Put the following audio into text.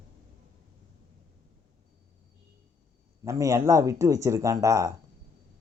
நம்மை எல்லாம் விட்டு வச்சிருக்கான்டா.